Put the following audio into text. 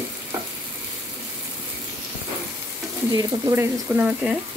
జీడిపప్పు కూడా వేసేసుకుందాం అత్తయ్య.